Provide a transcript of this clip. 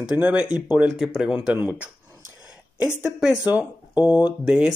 Y por el que preguntan mucho. Este peso o de